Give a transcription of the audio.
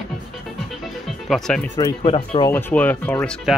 Do I take me £3 after all this work or risk